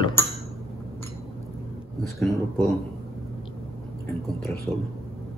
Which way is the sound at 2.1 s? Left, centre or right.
Centre.